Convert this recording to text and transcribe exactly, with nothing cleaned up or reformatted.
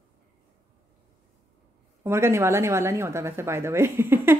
उमर का निवाला निवाला नहीं होता वैसे, by the way.